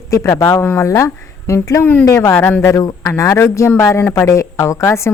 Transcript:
ప్రభావం వల్ల ఇంట్లో ఉండే వారందరూ అనారోగ్యం బారిన పడే అవకాశం.